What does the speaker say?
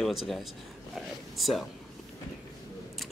What's up, guys? Alright, so.